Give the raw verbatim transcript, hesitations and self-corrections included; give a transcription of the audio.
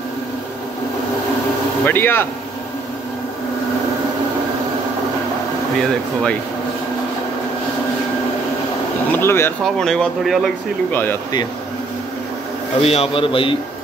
बढ़िया। ये देखो भाई, मतलब यार साफ होने के बाद थोड़ी अलग सी लुक आ जाती है। अभी यहाँ पर भाई।